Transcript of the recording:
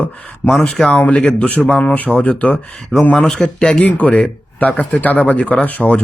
মানুষকে আওয়ামী লীগের দোসর বানানো সহজ হতো এবং মানুষকে ট্যাগিং করে তার কাছ থেকে চাঁদাবাজি করা সহজ।